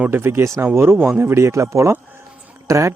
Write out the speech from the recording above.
நோட்டிஃபிகேஷனாக வரும். வாங்க வீடியோக்கில் போகலாம்.